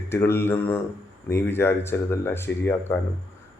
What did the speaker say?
തെറ്റുകളിൽ നിന്ന് നീ വിചാരിച്ചാൽ ഇതെല്ലാം ശരിയാക്കാനും.